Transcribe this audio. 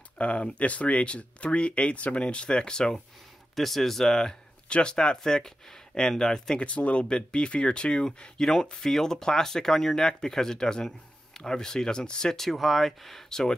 It's 3/8 of an inch thick, so this is just that thick, and I think it's a little bit beefier too. You don't feel the plastic on your neck because it doesn't, obviously it doesn't sit too high, so